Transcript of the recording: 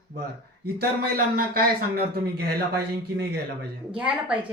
बर, इतर महिलांना काय सांगणार तुम्ही, घ्यायला पाहिजे की नाही घ्यायला पाहिजे? घ्यायला पाहिजे.